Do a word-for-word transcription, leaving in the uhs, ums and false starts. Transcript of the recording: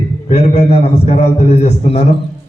పేరు పేరున నమస్కారాలు తెలియజేస్తున్నాను.